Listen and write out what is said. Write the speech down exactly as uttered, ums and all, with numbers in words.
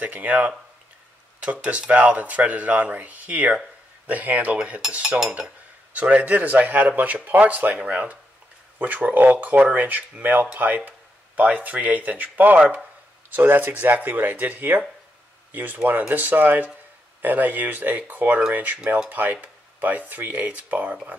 Sticking out. Took this valve and threaded it on right here. The handle would hit the cylinder. So what I did is I had a bunch of parts laying around, which were all quarter inch male pipe by three eighths inch barb. So that's exactly what I did here. Used one on this side, and I used a quarter inch male pipe by three eighths barb on